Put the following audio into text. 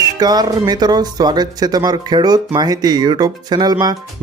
નમસ્કાર મિત્રો, સ્વાગત છે તમારું ખેડૂત માહિતી યુટ્યુબ ચેનલમાં.